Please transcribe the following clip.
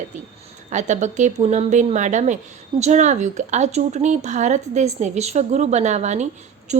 હતી. આ તબક્કે પૂનમબેન માડમે જણાવ્યું કે આ ચૂંટણી ભારત દેશને વિશ્વગુરુ બનાવવાની.